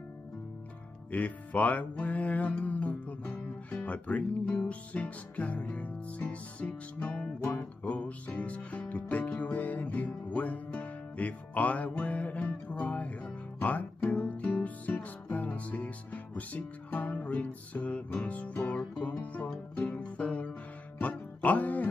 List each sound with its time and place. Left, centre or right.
1.1 s music: left